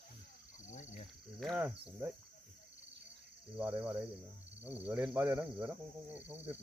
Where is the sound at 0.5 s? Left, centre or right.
Left.